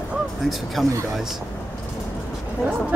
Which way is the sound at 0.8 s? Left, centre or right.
Centre.